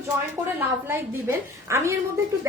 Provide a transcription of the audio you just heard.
Join করে love like দিবেন। আমি এর মধ্যে একটু।